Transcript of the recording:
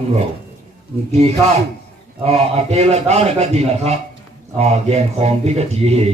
Lo ti kha, a tel a dan a ka din a kha, genkhawm di ka ti hi.